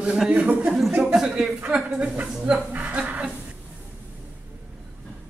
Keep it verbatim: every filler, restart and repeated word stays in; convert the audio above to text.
Op zijn rib.